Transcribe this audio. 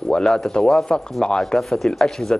ولا تتوافق مع كافة الأجهزة.